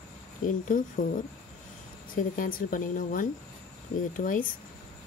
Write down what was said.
Into 4. So இதை cancel பண்ணிங்கன்னா 1, இது டுவைஸ்.